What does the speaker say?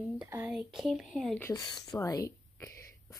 And I came here just like